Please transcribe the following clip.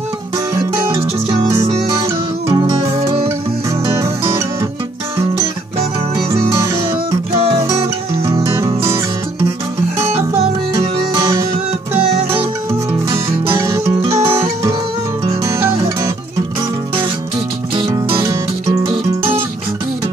It was just your silhouette. Memories in the past. I've already lived them.